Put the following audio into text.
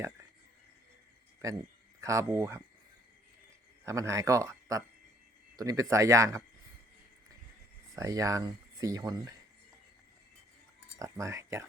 แป้นคาบูครับ ถ้ามันหายก็ตัด ตัวนี้เป็นสายยางครับ สายยางสี่หน ตัดมายัด